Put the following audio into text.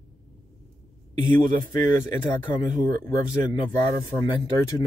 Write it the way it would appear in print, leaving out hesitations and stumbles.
He was a fierce anti-communist who represented Nevada from 1932 to